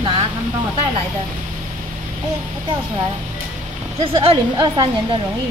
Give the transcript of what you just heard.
拿他们帮我带来的。哎呀，它掉出来了。这是2023年的荣誉。